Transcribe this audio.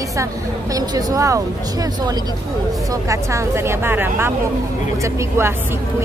Kwenye mchezo wao, mchezo wa ligi kuu soka Tanzania bara ambapo utapigwa siku.